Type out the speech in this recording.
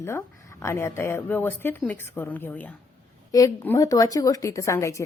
आणि आता व्यवस्थित मिक्स करून घेऊया. एक महत्त्वाची गोष्ट इथं सांगायची.